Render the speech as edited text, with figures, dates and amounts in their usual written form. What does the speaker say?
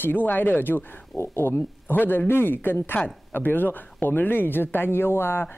喜怒哀乐就我们或者虑跟叹啊，比如说我们虑就是担忧啊。